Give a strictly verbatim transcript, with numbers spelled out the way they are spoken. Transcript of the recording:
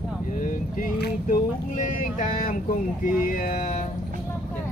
យើងជិះទូកលេងតាមគង្គា។